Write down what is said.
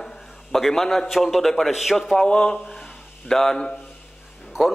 bagaimana contoh daripada short vowel dan.